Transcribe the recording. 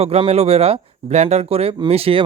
গ্রাম aloe vera Blender করে মিশিয়ে।